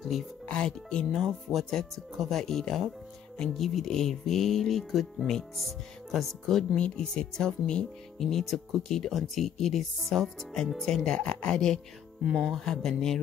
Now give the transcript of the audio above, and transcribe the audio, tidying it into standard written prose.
Leaf. Add enough water to cover it up and give it a really good mix, because goat meat is a tough meat. You need to cook it until it is soft and tender. I added more habanero.